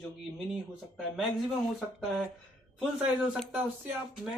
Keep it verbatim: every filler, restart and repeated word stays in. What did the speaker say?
जो कि मिनी हो सकता है, मैक्सिमम हो सकता है, फुल साइज हो सकता है, उससे आप।